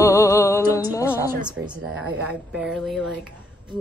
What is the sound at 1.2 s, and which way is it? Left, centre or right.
Speech, centre.